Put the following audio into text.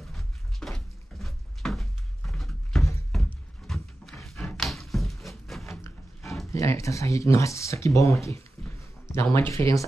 E aí, tá saindo. Nossa, que bom aqui. Dá uma diferença.